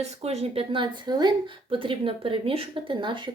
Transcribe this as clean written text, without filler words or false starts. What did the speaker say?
Через кожні 15 хвилин потрібно перемішувати наші.